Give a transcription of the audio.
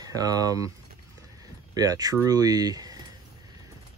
Yeah, truly,